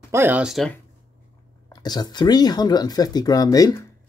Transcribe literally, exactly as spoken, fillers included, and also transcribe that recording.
By Asda. It's a three hundred and fifty gram meal.